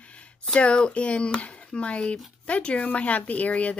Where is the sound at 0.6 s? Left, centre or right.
Left.